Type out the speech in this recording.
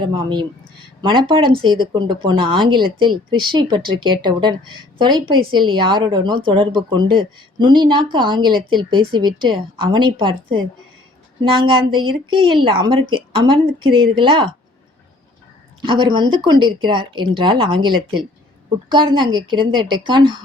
அமையும். மனப்பாடம் செய்து கொண்டு போன ஆங்கிலத்தில் கிரிஷை பற்றி கேட்டவுடன் தொலைபேசியில் யாருடனோ தொடர்பு கொண்டு நுனிநாக்கு ஆங்கிலத்தில் பேசிவிட்டு அவனை பார்த்து, நாங்க அந்த இருக்கையில் அமர்க்கிறீர்களா? அவர் வந்து கொண்டிருக்கிறார் என்றாள் ஆங்கிலத்தில். உட்கார்ந்து அங்கே கிடந்த டெக்கான்.